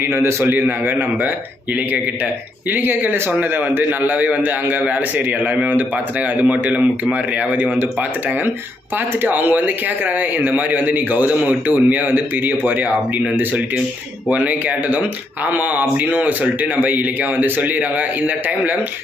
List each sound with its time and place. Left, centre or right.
0.0 s speech: right
2.7 s speech: right
9.2 s speech: right